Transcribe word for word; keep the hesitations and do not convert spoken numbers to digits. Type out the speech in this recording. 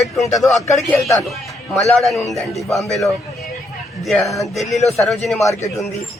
ఉంటుందో అక్కడికి వెళ్తాను. మలాడ్ అని ఉందండి బాంబేలో, ఢిల్లీలో సరోజిని మార్కెట్ ఉంది.